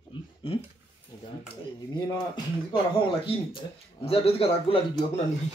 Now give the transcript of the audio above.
Mimi na ziko na homa lakini mzee hatuwezi kata kula tujue hakuna nini.